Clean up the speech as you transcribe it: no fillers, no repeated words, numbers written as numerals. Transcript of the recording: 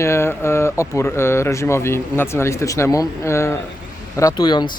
Opór reżimowi nacjonalistycznemu, ratując.